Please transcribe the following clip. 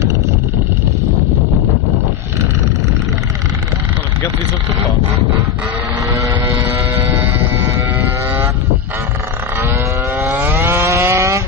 Guarda che cazzo di sotto qua.